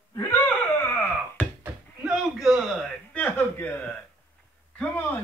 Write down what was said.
Yeah! No good. No good. Come on.